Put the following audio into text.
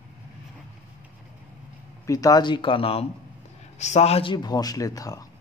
पिताजी का नाम शाहजी भोंसले था।